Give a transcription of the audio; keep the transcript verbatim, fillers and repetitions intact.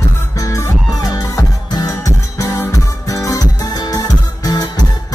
(no speech)